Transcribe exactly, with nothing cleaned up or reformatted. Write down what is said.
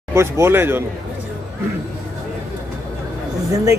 कुछ बोले जो ना। जिंदगी।